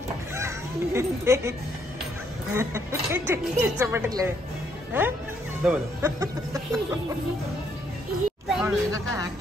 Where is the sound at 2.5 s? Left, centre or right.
Centre.